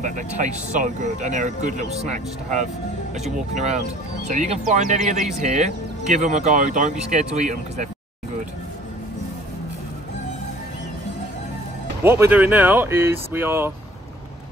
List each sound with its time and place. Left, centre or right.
0.0 s speech: right
12.0 s speech: centre